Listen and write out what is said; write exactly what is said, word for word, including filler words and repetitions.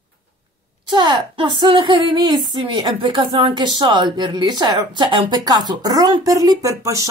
Cioè, ma sono carinissimi, è un peccato anche scioglierli, cioè, cioè è un peccato romperli per poi scioglierli.